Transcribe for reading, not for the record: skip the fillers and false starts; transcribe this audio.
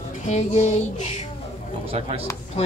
Pay gauge. Double sacrifice.